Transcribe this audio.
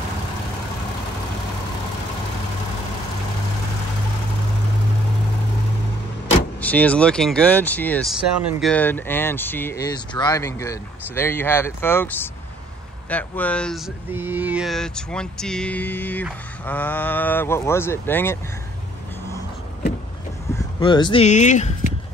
She is looking good, she is sounding good, and she is driving good. So there you have it, folks. That was the 20, what was it? Dang it. Was the